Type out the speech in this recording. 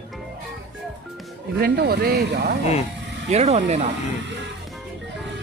ಇದು రెండు ஒரே ಇದಾ? ಎರಡು ಒಂದೇನಾ?